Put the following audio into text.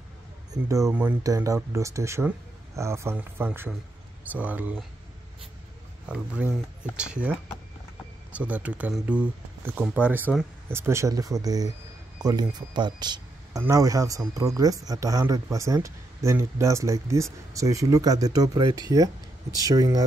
Indoor monitor and outdoor station function. So I'll bring it here so that we can do the comparison, especially for the calling part. And now we have some progress at 100%. Then it does like this. So if you look at the top right here, it's showing